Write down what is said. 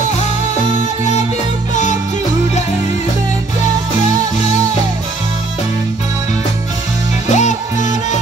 I love you for today than yesterday. But